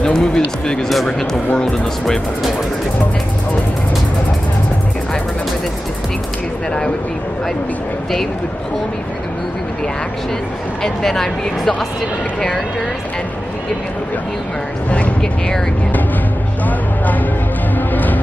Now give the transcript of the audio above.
No movie this big has ever hit the world in this way before. I remember this distinctly is that David would pull me through the movie with the action, and then I'd be exhausted with the characters, and he'd give me a little bit of humor so that I could get air again.